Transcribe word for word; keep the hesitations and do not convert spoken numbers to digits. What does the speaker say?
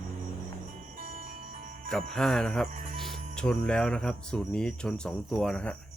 กับ ห้า นะครับ ชนแล้วนะครับ สูตรนี้ชน สอง ตัวนะฮะ